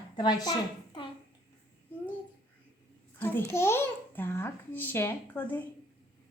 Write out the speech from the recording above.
Давай ще. Так. Ні. Клади. Таке. Так, ще клади.